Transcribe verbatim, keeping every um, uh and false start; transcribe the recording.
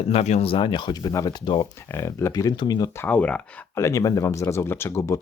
Nawiązania choćby nawet do e, Labiryntu Minotaura, ale nie będę wam zdradzał dlaczego, bo